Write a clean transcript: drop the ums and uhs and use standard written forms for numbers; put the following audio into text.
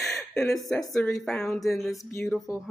An accessory found in this beautiful